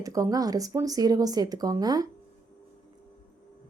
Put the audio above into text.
சேர்த்துக்கோங்க. அரை ஸ்பூன் சீரகம் சேர்த்துக்கோங்க.